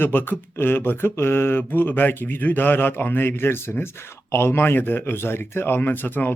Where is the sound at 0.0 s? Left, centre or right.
Left.